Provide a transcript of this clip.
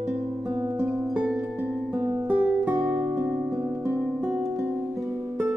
(no speech)